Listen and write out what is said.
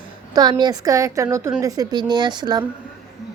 তো আমি আজকে একটা নতুন রেসিপি নিয়ে আসলাম।